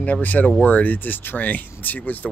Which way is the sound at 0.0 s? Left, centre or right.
Left.